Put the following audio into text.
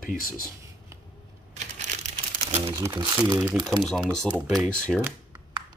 Pieces. And as you can see, it even comes on this little base here.